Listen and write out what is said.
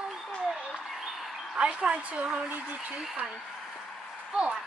I found two. How many did you find? 4.